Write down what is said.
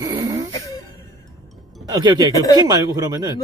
오케이. 그 핑 말고 그러면은.